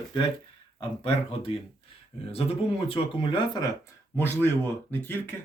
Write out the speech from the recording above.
5 ампер годин. За допомогою цього акумулятора можливо не тільки